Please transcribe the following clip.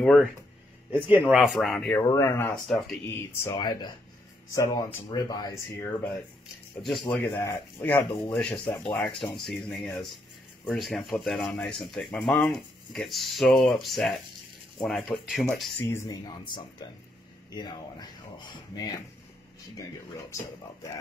It's getting rough around here. We're running out of stuff to eat, so I had to settle on some ribeyes here, but just look at that. Look how delicious that Blackstone seasoning is. We're just going to put that on nice and thick. My mom gets so upset when I put too much seasoning on something, and oh man, she's going to get real upset about that.